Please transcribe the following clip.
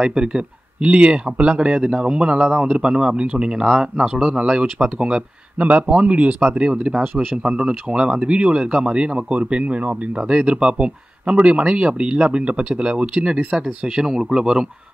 வாய்ப்பு இருக்குது. இல்லையே அப்படிலாம் கிடையாது, நான் ரொம்ப நல்லா தான் வந்துட்டு பண்ணுவேன் அப்படின்னு சொன்னீங்கன்னா நான் சொல்கிறது நல்லா யோசிச்சு பார்த்துக்கோங்க. நம்ம பான் வீடியோஸ் பார்த்துட்டே வந்துட்டு மாஸ்டர்பேஷன் பண்ணுறோன்னு வச்சுக்கோங்களேன், அந்த வீடியோவில் இருக்க மாதிரியே நமக்கு ஒரு பெண் வேணும் அப்படின்றத எதிர்பார்ப்போம். நம்மளுடைய மனைவி அப்படி இல்லை அப்படின்ற பட்சத்தில் ஒரு சின்ன டிஸாட்டிஸ்ஃபேக்ஷன் உங்களுக்குள்ளே வரும்.